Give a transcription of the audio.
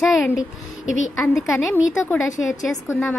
నచ్చాయండి ఇవి, అందుకనే మీతో కూడా షేర్ చేసుకుందాం.